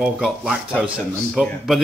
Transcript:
All got lactose in them, but